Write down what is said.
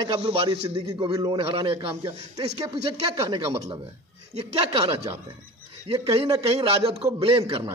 अब्दुल बारी सिद्दीकी को भी लोगों ने हराने का काम किया। तो इसके पीछे क्या कहने का मतलब है, ये क्या कहना चाहते हैं? ये कहीं ना कहीं राजद को ब्लेम करना।